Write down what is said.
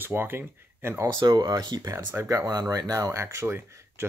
Walking, and also heat pads. I've got one on right now, actually, just.